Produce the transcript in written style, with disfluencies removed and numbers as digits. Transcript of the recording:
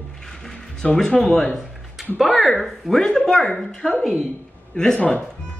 So which one was? Barf. Where's the barf? Tell me. This one.